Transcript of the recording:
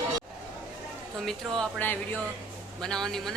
તો મિત્રો, આપણે વિડીયો બનાવવાની મનાઈ.